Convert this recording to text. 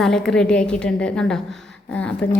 മസാലയൊക്കെ റെഡിയാക്കിയിട്ടുണ്ട് കണ്ടോ. അപ്പം.